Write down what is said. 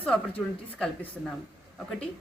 Opportunities కల్పిస్తున్నాము. ఒకటి.